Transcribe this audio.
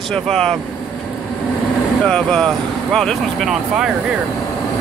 Wow, this one's been on fire here.